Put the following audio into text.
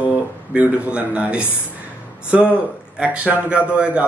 Beautiful and nice. So action का तो एक।